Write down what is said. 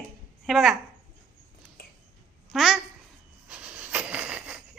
हे बघा. हा.